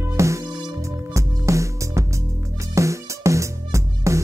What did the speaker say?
(no speech)